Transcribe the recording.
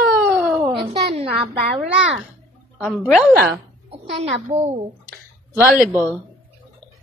It's an umbrella. Umbrella. It's an a ball. Volleyball.